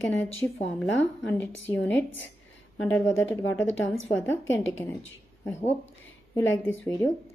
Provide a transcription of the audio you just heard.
Energy formula and its units and what are the terms for the kinetic energy. I hope you like this video.